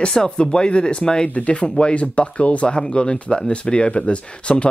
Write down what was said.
Itself, the way that it's made, the different ways of buckles, I haven't gone into that in this video, but there's sometimes